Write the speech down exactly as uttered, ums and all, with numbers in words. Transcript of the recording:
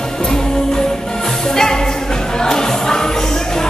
Dance.